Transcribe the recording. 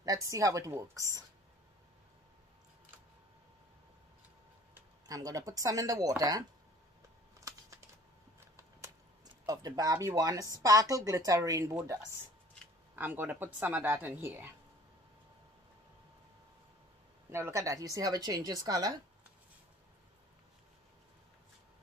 Let's see how it works. I'm going to put some in the water of the Barbie one Sparkle Glitter Rainbow Dust. I'm going to put some of that in here. Now look at that. You see how it changes color?